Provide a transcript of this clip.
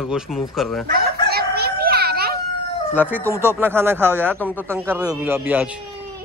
खरगोश मूव कर रहे हैं। फ्लफी, तुम तो अपना खाना खाओ यार, तुम तो तंग कर रहे हो अभी आज।